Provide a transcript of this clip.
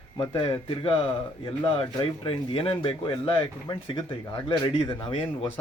ಮತ್ತು ತಿರ್ಗಾ ಎಲ್ಲ ಡ್ರೈವ್ ಟ್ರೈನ್ ಏನೇನು ಬೇಕು ಎಲ್ಲ ಎಕ್ವಿಪ್ಮೆಂಟ್ ಸಿಗುತ್ತೆ. ಈಗ ಆಗಲೇ ರೆಡಿ ಇದೆ. ನಾವೇನು ಹೊಸ.